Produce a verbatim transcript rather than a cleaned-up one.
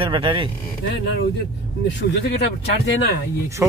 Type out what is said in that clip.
Battery. হ্যাঁ, না, ওদের সূর্য থেকে এটা চার্জ দেয় না ইয়ে।